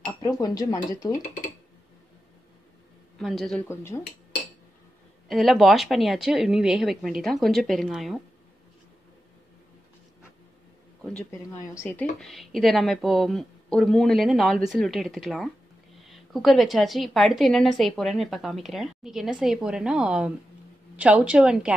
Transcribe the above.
அப்புறம் கொஞ்சம் மஞ்சத்தூள் கொஞ்சம். இதெல்லாம் வாஷ் பண்ணியாச்சு. இனி வேக வைக்க வேண்டியதான். கொஞ்சம் பெருங்காயம் சேர்த்து இதை நம்ம இப்போது ஒரு 3லேருந்து 4 விசில் விட்டு எடுத்துக்கலாம். குக்கர் வச்சாச்சு. இப்போ அடுத்து என்னென்ன செய்ய போகிறேன்னு இப்போ காமிக்கிறேன். இன்றைக்கி என்ன செய்ய போகிறேன்னா சவுச்சவ் அண்ட்